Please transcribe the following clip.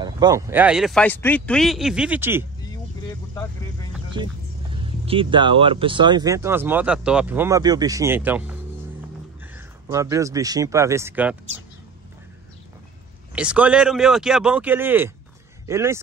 Bom, aí ele faz tui-tui e vive ti. E o grego tá grego ainda, né? Que da hora, o pessoal inventa umas modas top. Vamos abrir o bichinho então. Vamos abrir os bichinhos pra ver se canta. Escolher o meu aqui é bom que ele não